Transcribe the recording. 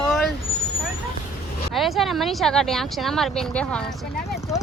હવે છે ને મનીષા ગાડી આંખશે ને અમારે બેન બેસવાનું છે.